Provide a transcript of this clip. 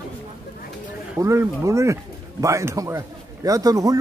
오늘 문을 많이 넘어요. 여하튼.